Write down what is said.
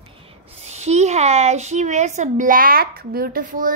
She wears a black beautiful